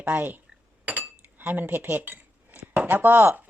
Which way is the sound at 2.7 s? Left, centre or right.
Right.